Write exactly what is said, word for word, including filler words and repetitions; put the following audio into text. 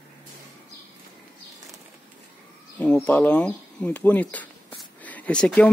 É um opalão muito bonito. Esse aqui é um